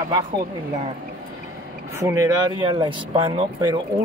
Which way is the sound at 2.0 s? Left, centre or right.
Centre.